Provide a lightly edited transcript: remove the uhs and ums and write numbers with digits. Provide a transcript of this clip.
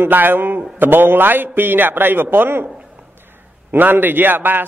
ដើមដំបូងឡើយពីរអ្នកប្តីប្រពន្ធនន្ទយៈបា។